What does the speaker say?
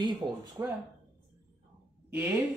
Whole square. A.